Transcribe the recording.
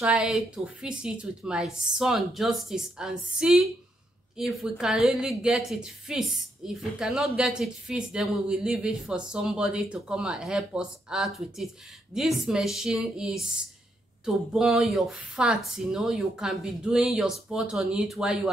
Try to fix it with my son Justice and see if we can really get it fixed. If we cannot get it fixed, then we will leave it for somebody to come and help us out with it. This machine is to burn your fat. You know, you can be doing your sport on it while you